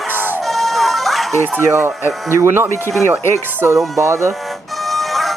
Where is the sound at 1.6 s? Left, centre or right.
Right.